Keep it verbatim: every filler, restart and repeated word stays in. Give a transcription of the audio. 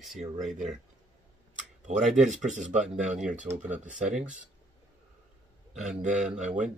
You see it right there. But what I did is press this button down here to open up the settings. And then I went